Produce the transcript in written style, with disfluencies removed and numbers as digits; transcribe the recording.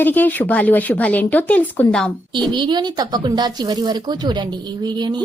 జరిగే శుభాలు అశుభాలేంటో తెలుసుకుందాం. ఈ వీడియోని తప్పకుండా చివరి వరకు చూడండి. ఈ వీడియోని